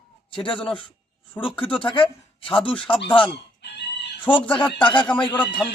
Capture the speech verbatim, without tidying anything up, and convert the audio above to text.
সেটা যেন সুরক্ষিত থাকে। সাধু সাবধান, সব জায়গার টাকা কামাই করার ধান্দা।